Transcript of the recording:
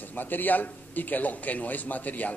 es material y que lo que no es material.